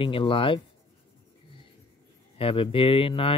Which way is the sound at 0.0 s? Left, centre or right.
Left.